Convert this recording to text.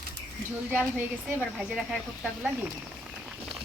ঝোল জাল হয়ে গেছে, এবার ভাজে রাখা কোপ্তাগুলো দিয়ে দিব।